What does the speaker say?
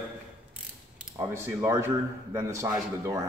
Obviously larger than the size of the door.